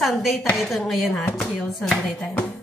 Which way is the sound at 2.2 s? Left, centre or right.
Centre.